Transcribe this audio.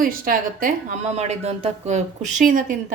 ಇಷ್ಟ ಆಗುತ್ತೆ ಅಮ್ಮ ಮಾಡಿದ್ದು ಅಂತ ಖುಷಿಯಿಂದ ತಿಂತಾರೆ.